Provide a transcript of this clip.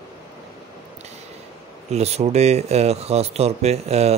लसूड़े ख़ास तौर पे।